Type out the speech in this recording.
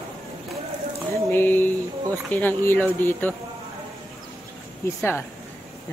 Ayan, may poste ng ilaw dito. Isa.